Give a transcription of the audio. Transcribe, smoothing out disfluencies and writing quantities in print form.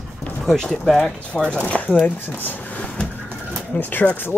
Pushed it back as far as I could since this truck's a